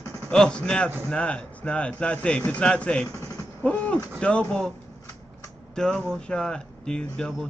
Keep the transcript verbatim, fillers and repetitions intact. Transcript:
Oh, snaps, it's not. It's not. It's not safe. It's not safe. Woo! Double. Double shot, dude. Double.